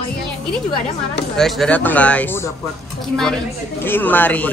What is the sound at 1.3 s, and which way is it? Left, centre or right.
Speech, centre.